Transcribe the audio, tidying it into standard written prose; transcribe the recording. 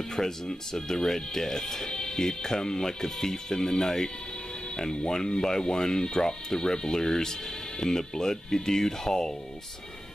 The presence of the Red Death. He had come like a thief in the night, and one by one dropped the revelers in the blood-bedewed halls.